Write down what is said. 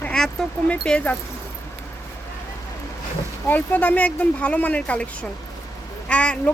এত কমে পেয়ে যাচ্ছে, অল্প দামে একদম ভালো মানের কালেকশন।